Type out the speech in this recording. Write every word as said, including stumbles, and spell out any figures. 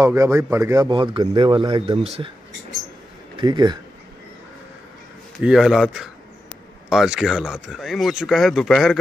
हो गया भाई, पड़ गया बहुत गंदे वाला एकदम से, ठीक है। ये हालात आज के हालात हैं। टाइम हो चुका है दोपहर का।